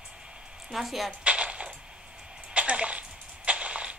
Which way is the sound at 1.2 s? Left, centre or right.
Right.